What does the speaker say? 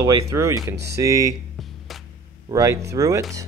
The way through, you can see right through it.